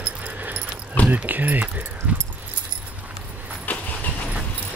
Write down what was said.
Okay.